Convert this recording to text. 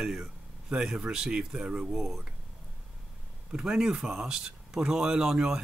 You, they have received their reward. But when you fast, put oil on your